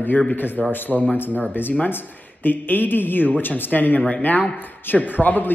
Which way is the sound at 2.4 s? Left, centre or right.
Left.